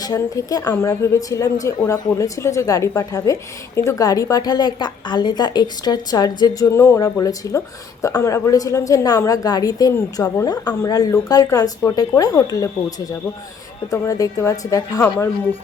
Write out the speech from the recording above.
থেকে আমরা ভেবেছিলাম যে ওরা বলেছিল যে গাড়ি পাঠাবে, কিন্তু গাড়ি পাঠালে একটা আলাদা এক্সট্রা চার্জের জন্য ওরা বলেছিল। তো আমরা বলেছিলাম যে না, আমরা গাড়িতে যাব না, আমরা লোকাল ট্রান্সপোর্টে করে হোটেলে পৌঁছে যাব। তো তোমরা দেখতে পাচ্ছ, দেখো আমার মুখ।